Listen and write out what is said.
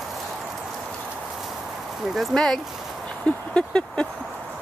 Here goes Meg.